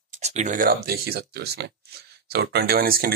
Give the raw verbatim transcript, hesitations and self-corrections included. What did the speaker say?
Speed वगैरह आप देख ही सकते हो इसमें। So twenty one इसकी।